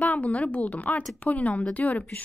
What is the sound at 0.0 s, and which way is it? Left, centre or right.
A woman's voice, left.